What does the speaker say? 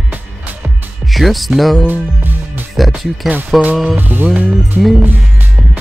Just know that you can't fuck with me.